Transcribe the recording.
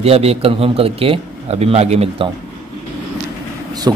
अभी एक कंफर्म करके अभी मैं आगे मिलता हूँ। सो।